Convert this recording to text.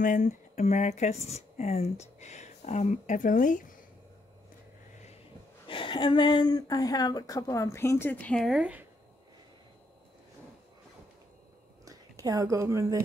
Then Americus and Everleigh. And then I have a couple of painted hair. Okay, I'll go over